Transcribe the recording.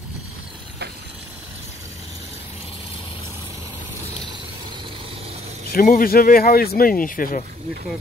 Czyli mówisz, że wyjechałeś z myjni świeżo.